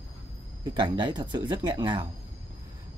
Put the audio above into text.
Cái cảnh đấy thật sự rất nghẹn ngào.